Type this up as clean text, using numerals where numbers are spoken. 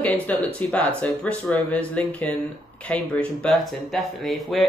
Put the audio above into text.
Games don't look too bad. So Bristol Rovers, Lincoln, Cambridge and Burton, definitely if we're